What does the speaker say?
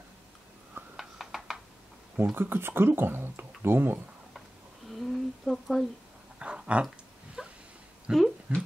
ホールケーキ作るかなと。どう思う？うん、高い。あ、うん。